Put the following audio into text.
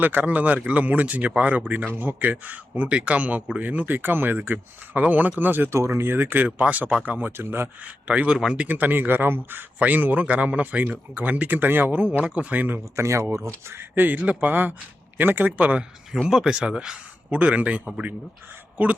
இல்லை கரண்டில் தான் இருக்குது. இல்லை முடிஞ்சு இங்கே பாரு அப்படின்னாங்க. ஓகே, உன்னிட்ட இக்காமா கொடு. என்னட்டு இக்காமா எதுக்கு? அதான் உனக்கு தான் சேர்த்து வரும், நீ எதுக்கு பாஸை பார்க்காம வச்சுருந்தா? டிரைவர் வண்டிக்கும் தனி கராம ஃபைன் வரும், கராமனா ஃபைனு வண்டிக்கும் தனியாக வரும், உனக்கும் ஃபைனு தனியாக வரும். ஏய் இல்லைப்பா, எனக்கு எதுக்குப்பா, ரொம்ப பேசாத, கொடு ரெண்டையும் அப்படின்னு.